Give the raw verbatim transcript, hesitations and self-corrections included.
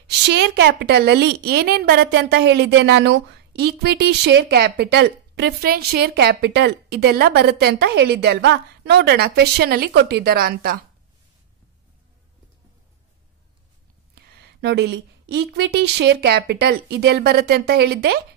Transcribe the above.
Share capital ಅಲ್ಲಿ ಏನೇನ್ ಬರುತ್ತೆ ಅಂತ ಹೇಳಿದ್ದೆ ನಾನು? Equity share capital, preference share capital ಇದೆಲ್ಲ ಬರುತ್ತೆ ಅಂತ ಹೇಳಿದ್ದೆ ಅಲ್ವಾ? ನೋಡೋಣ ಕ್ವೆಶನ್ ಅಲ್ಲಿ ಕೊಟ್ಟಿದ್ದಾರಾ ಅಂತ. ನೋಡಿ ಇಲ್ಲಿ equity share capital ಇದೆಲ್ಲಿ ಬರುತ್ತೆ ಅಂತ ಹೇಳಿದ್ದೆ?